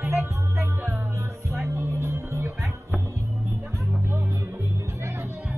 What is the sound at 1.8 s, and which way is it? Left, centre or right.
Music, right.